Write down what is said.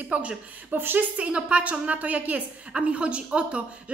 Pogrzeb, bo wszyscy ino patrzą na to, jak jest, a mi chodzi o to, że